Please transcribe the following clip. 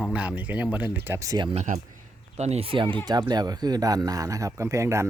ห้องน้ำนี่ก็ยังบ่ทันได้จับเสียมนะครับ ตอนนี้เสียมที่จับแล้วก็คือด้านหน้านะครับกำแพงด้าน